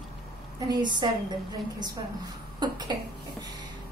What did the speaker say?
And he's serving them drink as well. Okay.